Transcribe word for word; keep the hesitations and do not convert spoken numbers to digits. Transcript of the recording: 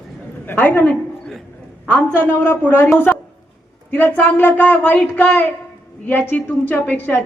आहे का नाही? आमचा नवरा पुढारी. तिला चांगलं काय, वाईट काय याची तुमच्यापेक्षा.